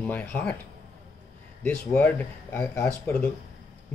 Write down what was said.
My heart. This word, as per the